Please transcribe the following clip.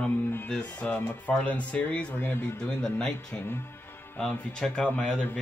From this McFarlane series, we're going to be doing the Night King. If you check out my other